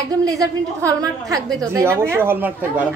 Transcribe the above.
একদম laser printed hallmark থাকবে তো, তাই না? অবশ্যই হলমার্ক থাকবে। আর